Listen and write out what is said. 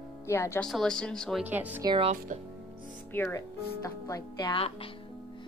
Yeah, just to listen so we can't scare off the spirit, stuff like that.